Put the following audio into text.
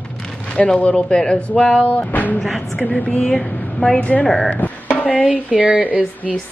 in a little bit as well. And that's gonna be my dinner. Okay, here is the